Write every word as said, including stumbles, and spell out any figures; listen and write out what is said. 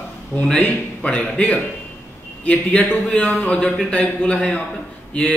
होना ही पड़ेगा, ठीक है। ये टीयर टू भी ऑब्जेक्टिव टाइप बोला है यहाँ पे, ये।